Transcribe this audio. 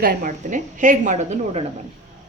ಮಾಡ್ತೇನೆ. ಹೇಗೆ ಮಾಡೋದು ನೋಡೋಣ ಬನ್ನಿ.